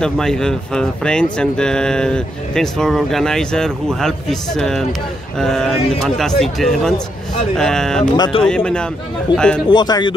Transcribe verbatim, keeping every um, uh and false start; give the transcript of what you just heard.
Of my uh, friends and uh, thanks for organizer who helped this um, um, fantastic event. Um, But I am in a, um, what are you